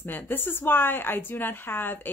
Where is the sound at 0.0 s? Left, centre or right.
Left.